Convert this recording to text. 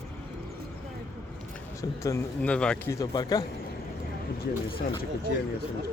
Ten newaki to parka? Oddzielnie, samczyk oddzielnie, samiczka.